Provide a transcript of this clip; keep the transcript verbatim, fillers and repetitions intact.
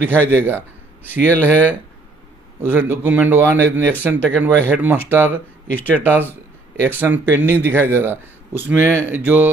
दिखाई देगा। C L है, उसे document one action taken by head master, status action pending दिखाई दे रहा। उसमें जो।